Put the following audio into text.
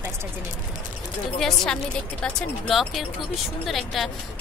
প্রাইসটা জেনে নিতে হবে। তো ভিউয়ার্স, সামনে দেখতে পাচ্ছেন ব্লকের খুবই সুন্দর একটা